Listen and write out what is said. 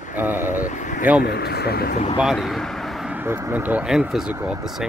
ailment from the body, both mental and physical at the same